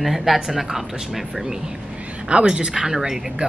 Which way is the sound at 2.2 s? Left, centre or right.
Right.